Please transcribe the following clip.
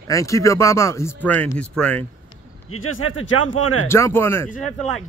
And keep your bum up. He's praying, he's praying. You just have to jump on it. Jump on it. You just have to